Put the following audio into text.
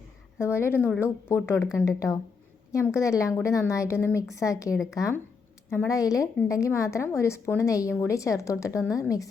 അതുപോലെ ഒരു നുള്ളു ഉപ്പ് ഇട്ട് കൊടുക്കുന്നുണ്ട് കേട്ടോ. ഇനി നമുക്കിതെല്ലാം കൂടി നന്നായിട്ടൊന്ന് മിക്സ് ആക്കി എടുക്കാം. നമ്മുടെ കയ്യിൽ ഉണ്ടെങ്കിൽ മാത്രം ഒരു സ്പൂൺ നെയ്യും കൂടി ചേർത്ത് കൊടുത്തിട്ടൊന്ന് മിക്സ്.